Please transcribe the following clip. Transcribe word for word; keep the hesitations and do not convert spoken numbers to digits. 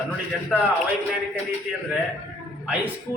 ನೋಡಿ, ಎಂಥ ಅವೈಜ್ಞಾನಿಕ ರೀತಿ ಅಂದರೆ ಹೈಸ್ಕೂಲ್.